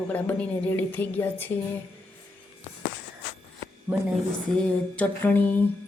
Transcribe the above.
ઢોકળા બનીને રેડી થઈ ગયા છે. બનાવી છે ચટણી.